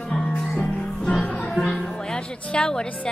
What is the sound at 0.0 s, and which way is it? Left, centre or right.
Music, left.